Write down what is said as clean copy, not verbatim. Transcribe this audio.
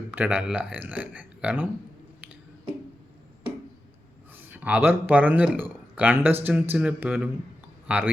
Scripted അല്ല എന്ന് തന്നെ. കാരണം അവർ പറഞ്ഞല്ലോ, കണ്ടസ്റ്റൻസിനെ പോലും.